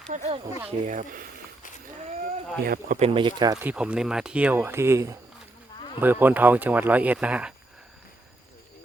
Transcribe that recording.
โอเคครับ นี่ครับก็เป็นบรรยากาศที่ผมได้มาเที่ยวที่ อำเภอโพนทองจังหวัดร้อยเอ็ดนะฮะ